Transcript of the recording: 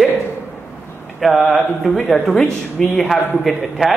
To which we have to get attached.